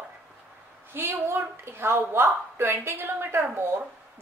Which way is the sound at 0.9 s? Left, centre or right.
Right.